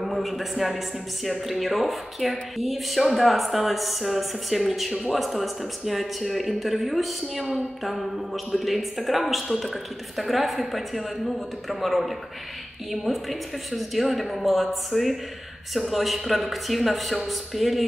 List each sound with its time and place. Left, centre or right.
0.0 s speech: centre